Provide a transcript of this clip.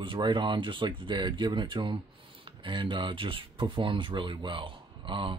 Was right on, just like the day I'd given it to him, and just performs really well.